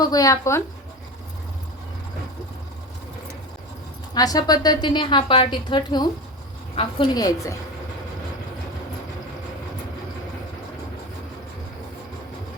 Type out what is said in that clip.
बघूया आपण. अशा पद्धतीने हा पार्ट इथं ठेवून आखून घ्यायचा आहे.